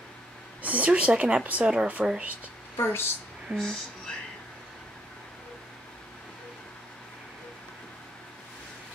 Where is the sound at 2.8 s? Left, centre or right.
Left.